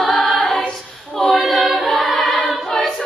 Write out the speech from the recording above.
O'er the ramparts.